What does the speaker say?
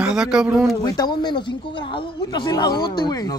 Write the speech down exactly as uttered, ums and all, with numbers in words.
Nada, cabrón. Güey, estamos menos cinco grados. Uy, estás heladote, güey.